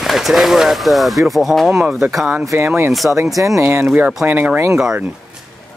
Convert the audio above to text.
Today we're at the beautiful home of the Kahn family in Southington, and we are planting a rain garden.